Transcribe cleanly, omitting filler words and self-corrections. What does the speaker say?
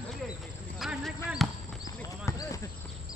Man, naik, Man.